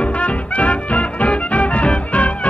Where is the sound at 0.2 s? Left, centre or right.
Left.